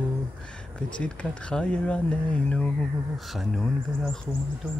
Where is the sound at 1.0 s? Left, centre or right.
Centre.